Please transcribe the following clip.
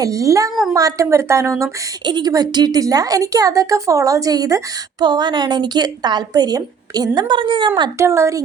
എല്ലാം മാറ്റം വരുത്താനൊന്നും എനിക്ക് പറ്റിയിട്ടില്ല. എനിക്ക് അതൊക്കെ ഫോളോ ചെയ്ത് പോകാനാണ് എനിക്ക് താല്പര്യം. എന്നും പറഞ്ഞ് ഞാൻ മറ്റുള്ളവർ.